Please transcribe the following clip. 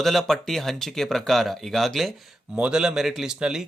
ಮೊದಲ ಪಟ್ಟಿ ಹಂಚಿಕೆ ಪ್ರಕಾರ ಈಗಾಗಲೇ ಮೊದಲ ಮೆರಿಟ್ ಲಿಸ್ಟ್ನಲ್ಲಿ.